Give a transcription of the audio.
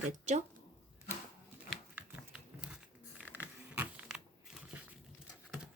겠죠?